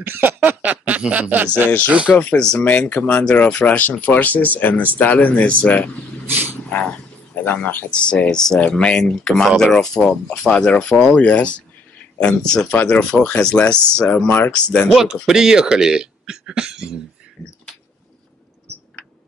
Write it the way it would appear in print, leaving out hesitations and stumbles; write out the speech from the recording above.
The Zhukov is the main commander of Russian forces, and Stalin is, I don't know how to say, it's main commander of all, father of all, yes. And the father of all has less marks than Вот, Zhukov. Приехали.